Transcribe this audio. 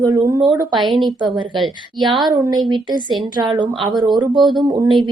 உன்னோடு பயணிப்பவர்கள். யார் உன்னை விட்டு சென்றாலும் அவர் ஒருபோதும் உன்னை.